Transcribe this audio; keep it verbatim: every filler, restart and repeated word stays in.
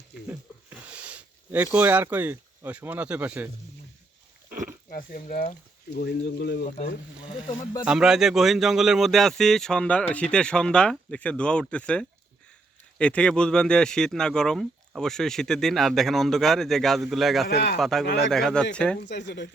এ কই আর কই? ও সুমন আছে পাশে। আছি আমরা গহীন জঙ্গলের মধ্যে। আমরা এই যে গহীন জঙ্গলের মধ্যে আছি, সন্ধ্যা, শীতের সন্ধ্যা, দেখছে ধোঁয়া উঠতেছে। এই থেকে বুঝবেন যে শীত না গরম, অবশ্যই শীতের দিন। আর দেখেন অন্ধকার, যে গাছগুলা, গাছের পাতাগুলা দেখা যাচ্ছে।